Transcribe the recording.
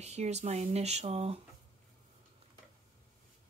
Here's my initial.